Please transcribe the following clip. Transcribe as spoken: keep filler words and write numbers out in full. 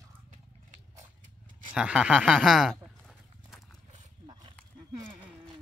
Ja, ja, ja, ja.